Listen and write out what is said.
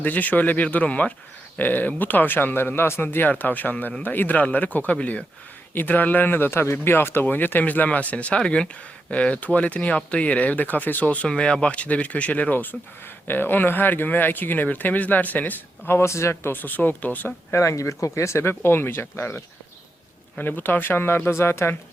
Sadece şöyle bir durum var. Bu tavşanların da aslında diğer tavşanların da idrarları kokabiliyor. İdrarlarını da tabii bir hafta boyunca temizlemezsiniz. Her gün tuvaletini yaptığı yere, evde kafesi olsun veya bahçede bir köşeleri olsun, onu her gün veya 2 güne bir temizlerseniz hava sıcak da olsa soğuk da olsa herhangi bir kokuya sebep olmayacaklardır. Hani bu tavşanlarda zaten